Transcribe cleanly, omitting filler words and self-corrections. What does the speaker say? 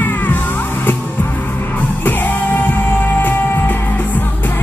Yes.